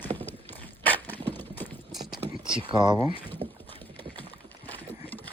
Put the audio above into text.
Цікаво.